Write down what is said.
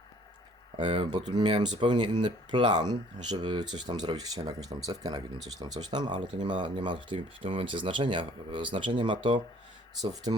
Bo tu miałem zupełnie inny plan, żeby coś tam zrobić. Chciałem jakąś tam cewkę nawinąć, coś tam, coś tam, ale to nie ma w tym momencie znaczenia. Znaczenie ma to, co w tym